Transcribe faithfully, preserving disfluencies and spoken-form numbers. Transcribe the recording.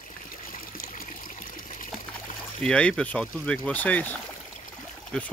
E aí, pessoal, tudo bem com vocês? Pessoal,